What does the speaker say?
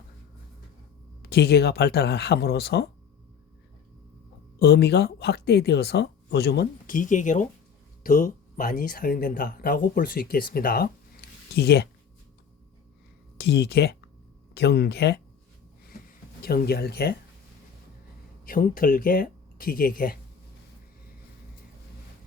기계가 발달함으로써 의미가 확대되어서 요즘은 기계계로 더 많이 사용된다라고 볼 수 있겠습니다. 기계, 기계, 경계, 경계할계, 형틀계, 기계계.